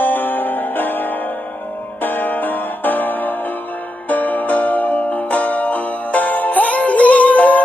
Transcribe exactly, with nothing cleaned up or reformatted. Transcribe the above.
And there.